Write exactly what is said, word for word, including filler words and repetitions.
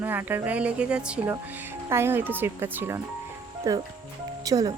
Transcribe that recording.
আটার গায়ে লেগে যাচ্ছিলো, তাই হয়তো চিপকাচ্ছিল না। তো চলো।